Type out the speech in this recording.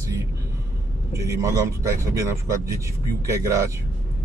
Czyli mogą tutaj sobie na przykład dzieci w piłkę grać.